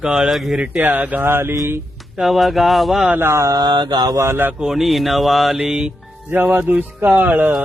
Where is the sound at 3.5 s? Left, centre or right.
Right.